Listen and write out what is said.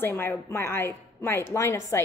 My line of sight.